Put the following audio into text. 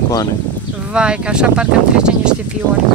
Icoane. Vai, că așa parcă îmi trece niște fiori.